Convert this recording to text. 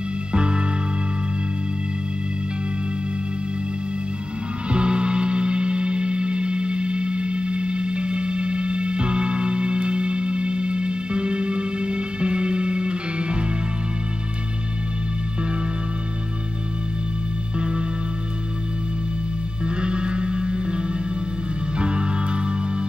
(no speech)